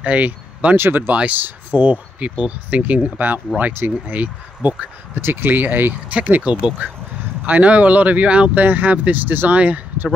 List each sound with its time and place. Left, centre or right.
0.0 s speech: right
0.7 s speech: right
1.1 s speech: right
5.1 s speech: right